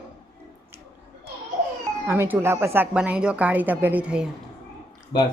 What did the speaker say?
અમે ચૂલા પર શાક બનાવી, જો કાળી તપેલી થઈ. બસ.